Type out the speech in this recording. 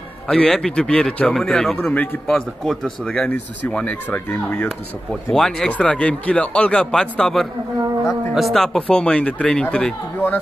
Are you happy to be at the German training? Germany are not going to make it past the quarter, so the guy needs to see one extra game. We're here to support him. One extra game killer. Olga Badstuber, a star performer in the training today. To be honest,